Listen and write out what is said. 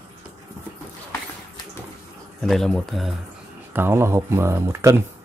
Đây là một táo là hộp 1 cân.